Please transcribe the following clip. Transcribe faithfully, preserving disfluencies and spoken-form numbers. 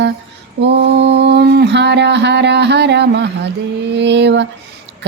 Om Hara Hara Hara Mahadeva.